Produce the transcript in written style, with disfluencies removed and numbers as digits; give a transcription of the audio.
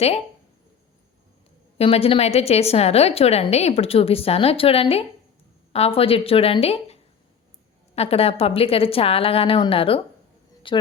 విమజ్జనం అయితే చేస్తున్నారు. చూడండి, ఇప్పుడు చూపిస్తాను. చూడండి, ఆపోజిట్ చూడండి, అక్కడ పబ్లిక్ అయితే చాలాగానే ఉన్నారు.